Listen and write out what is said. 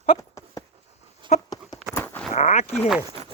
Hop. Hop. Aki.